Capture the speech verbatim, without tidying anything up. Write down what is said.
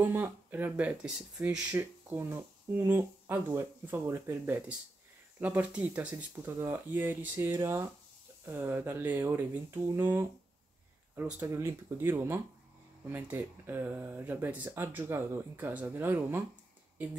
Roma Real Betis finisce con uno a due in favore per il Betis. La partita si è disputata ieri sera eh, dalle ore ventuno allo Stadio Olimpico di Roma. Ovviamente eh, Real Betis ha giocato in casa della Roma e